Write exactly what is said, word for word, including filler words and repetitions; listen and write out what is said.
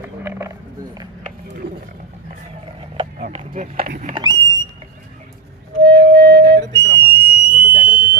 దగ్గర తీసుకురామా, రెండు దగ్గర తీసుకురా.